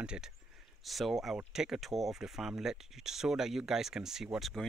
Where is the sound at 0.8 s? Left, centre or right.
Centre.